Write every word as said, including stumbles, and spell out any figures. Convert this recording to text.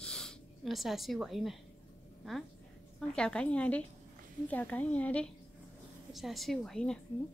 Elsa siêu quậy nè. Đó. Con chào cả nhà đi. Con chào cả nhà đi. Elsa siêu quậy nè. Ừ.